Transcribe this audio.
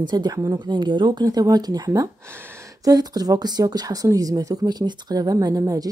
Netta ad iḥmun akk d aneggaru, akken ad t-awiɣ akken iḥma. Tura ad t-qelbeɣ akk sya akk, ḥaṣun gezmet akk ma akken i tettqlabem, meɛna maɛlic.